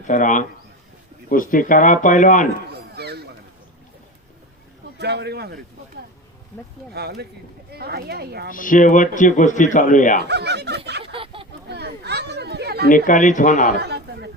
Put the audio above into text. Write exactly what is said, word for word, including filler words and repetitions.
करा कुस्ती करा पैलवान. शेवटची कुस्ती चालू या, निकालीच होणार.